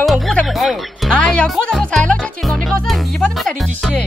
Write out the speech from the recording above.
哦，我才不换哦。哎呀，哥在说菜，老家听着，你考试泥巴都没来得及洗。